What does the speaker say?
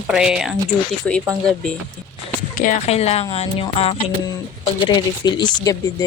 Siyempre, ang duty ko ay panggabi. Kaya kailangan yung aking pagre-refill is gabi din.